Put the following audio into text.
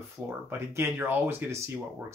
Floor. But again, you're always going to see what works.